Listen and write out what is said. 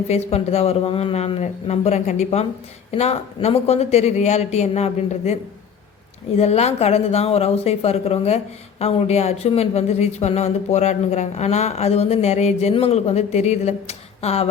Face பண்ணிட்டு தான் வருவாங்கன்னு நான் நம்புகிறேன் கண்டிப்பாக. ஏன்னா நமக்கு வந்து தெரியும் ரியாலிட்டி என்ன அப்படின்றது. இதெல்லாம் கடந்து தான் ஒரு ஹவுஸ் ஒய்ஃபாக இருக்கிறவங்க அவங்களுடைய அச்சீவ்மெண்ட் வந்து ரீச் பண்ண வந்து போராடணுங்கிறாங்க. ஆனால் அது வந்து நிறைய ஜென்மங்களுக்கு வந்து தெரியுதில்ல.